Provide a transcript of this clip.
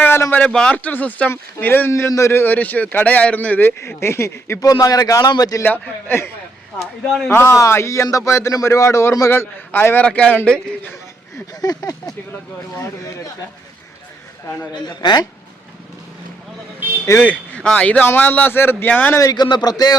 കാലം വരെ barter system നിലനിന്നിരുന്ന ഒരു കടയായിരുന്നു ഇത്. ഇപ്പൊ ഒന്നും അങ്ങനെ കാണാൻ പറ്റില്ല. ഈ എന്തപ്പയത്തിനും ഒരുപാട് ഓർമ്മകൾ അയവിറക്കാനുണ്ട്. ഇത് അമാനുല്ലാ സാർ ധ്യാനമിരിക്കുന്ന പ്രത്യേക.